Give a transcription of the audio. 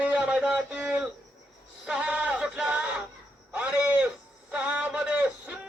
या मैदानातील 6 सुटला आणि 6 मध्ये.